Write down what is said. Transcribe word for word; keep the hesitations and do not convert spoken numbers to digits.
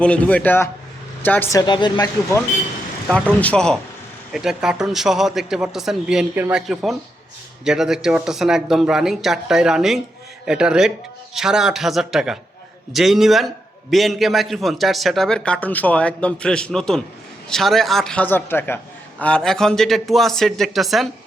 বলে দেবো। এটা চার সেট আপের মাইক্রোফোন কার্টুন সহ, এটা কার্টুন সহ দেখতে পারতেছেন বিএনকের মাইক্রোফোন, যেটা দেখতে পারতেছেন একদম রানিং, চারটায় রানিং। এটা রেট সাড়ে আট হাজার টাকা। যেই নেবেন বিএনকে মাইক্রোফোন চার সেট আপের কার্টুন সহ একদম ফ্রেশ নতুন, সাড়ে আট হাজার টাকা। আর এখন যেটা টুয়া সেট দেখতেছেন।